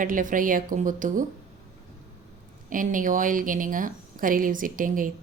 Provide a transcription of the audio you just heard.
ಕಡಲೆ ಫ್ರೈ ಹಾಕೊಂಬೊತ್ತುಗು ಎಣ್ಣೆಗೆ ಆಯಿಲ್ಗೆ ನಿಂಗ ಕರಿ ಲೀವ್ಸ್ ಇಟ್ಟೆಂಗೆ.